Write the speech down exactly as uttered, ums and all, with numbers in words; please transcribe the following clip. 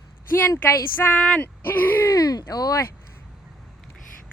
เฮียนไก่ซาน โอ้ย.